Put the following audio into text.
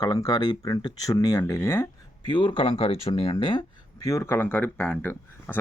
Kalamkari print చున్నీ అండి. ఇది pure Kalamkari చున్నీ అండి, ప్యూర్ కలంకారీ ప్యాంట్. అసలు.